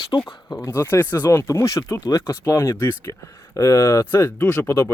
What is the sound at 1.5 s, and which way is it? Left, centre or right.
Speech, left.